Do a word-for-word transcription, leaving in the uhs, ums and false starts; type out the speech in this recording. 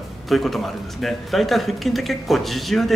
ということもあるんですね。大体腹筋って結構自重で。